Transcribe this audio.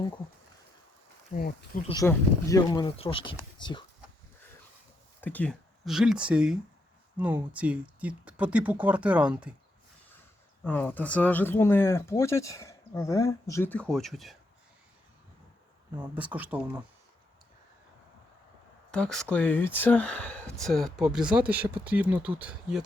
От, тут уже є в мене трошки цих такі жильці, ну, ці по типу квартиранти. Та за житло не платять, але жити хочуть. От, безкоштовно. Так, склеюється. Це пообрізати ще потрібно. Тут є.